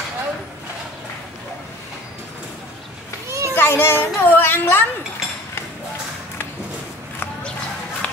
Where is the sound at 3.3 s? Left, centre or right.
Right.